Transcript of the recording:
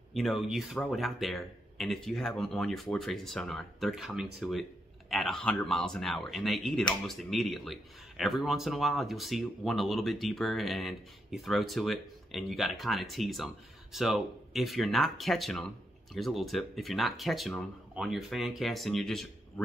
You know, you throw it out there, and if you have them on your forward-facing sonar, they're coming to it at 100 miles an hour, and they eat it almost immediately. Every once in a while, you'll see one a little bit deeper, and you throw to it, and you got to kind of tease them. So if you're not catching them, here's a little tip. If you're not catching them on your fan cast and you're just